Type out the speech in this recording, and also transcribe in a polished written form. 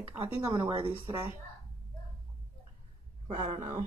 I think I'm gonna wear these today, but I don't know.